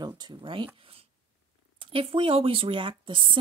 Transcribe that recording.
To, right? If we always react the